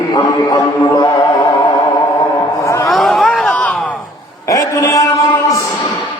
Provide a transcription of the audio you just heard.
আমি আল্লাহ। এই দুনিয়ার মানুষ।